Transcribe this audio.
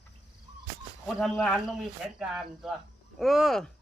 คนทำงานต้องมีแผนการตัว เออ